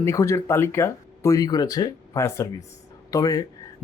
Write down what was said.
নিখোঁজের তালিকা তৈরি করেছে ফায়ার সার্ভিস। তবে